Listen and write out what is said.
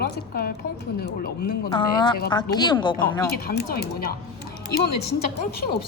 노란 색깔 펌프는 원래 없는 건데 제가 너무 끼운 거군요. 이게 단점이 뭐냐? 이거는 진짜 끊김없이.